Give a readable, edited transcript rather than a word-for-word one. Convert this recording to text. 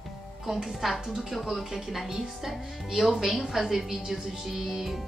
Conquistar tudo que eu coloquei aqui na lista. E eu venho fazer vídeos de